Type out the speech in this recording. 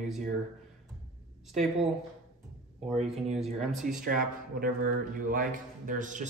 Use your staple, or you can use your MC strap, whatever you like. There's just